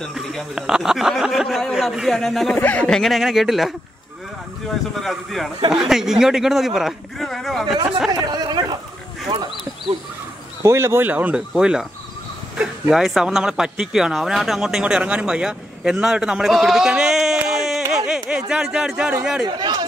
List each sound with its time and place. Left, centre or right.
0.1 s a sound: centre
0.6 s speech: centre
2.5 s speech: centre
2.9 s speech: centre
8.1 s chatter: right
10.6 s speech: right
11.5 s speech: centre
12.9 s speech: centre
19.4 s speech: right